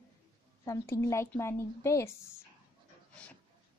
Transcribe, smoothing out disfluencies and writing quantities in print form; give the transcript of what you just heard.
Something like Mannich base.